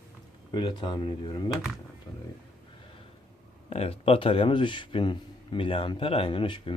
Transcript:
Öyle tahmin ediyorum ben. Evet, bataryamız 3000 miliamper, aynen 3000.